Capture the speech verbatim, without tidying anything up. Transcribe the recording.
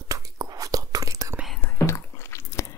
Tous les goûts, dans tous les domaines et tout.